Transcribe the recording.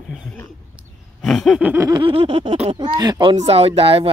អូនសើចដែរ។